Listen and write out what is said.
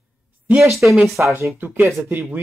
Se esta é a mensagem que tu queres atribuir.